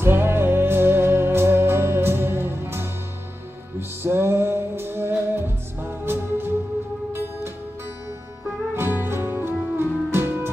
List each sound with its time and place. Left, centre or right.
0.0 s music: right
4.0 s music: right
8.7 s music: right